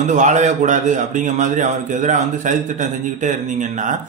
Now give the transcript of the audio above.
வந்து வாழவே கூடாது அப்படிங்கிற மாதிரி அவருக்கு எதிராக வந்து சதித்திட்டம் செஞ்சுக்கிட்டே இருந்தீங்கன்னா.